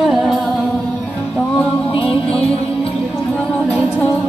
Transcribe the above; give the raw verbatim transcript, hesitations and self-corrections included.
當點點偷偷你衝。